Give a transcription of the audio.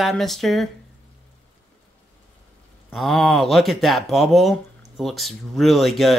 That, mister? Oh, look at that bubble. It looks really good.